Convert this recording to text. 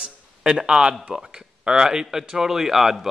An odd book, all right? A totally odd book.